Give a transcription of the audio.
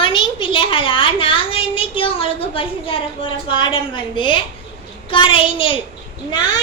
Morning பிள்ளைகளா, நாங்கள் இன்னைக்கு உங்களுக்கு படிச்சு தர போகிற பாடம் வந்து கரை நெல். நான்.